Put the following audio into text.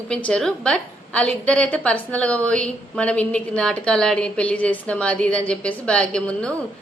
చూపించారు. బట్ వాళ్ళిద్దరైతే పర్సనల్గా పోయి మనం ఇన్ని నాటకాలు ఆడి పెళ్లి చేసినాం అది ఇది అని చెప్పేసి భాగ్యమును.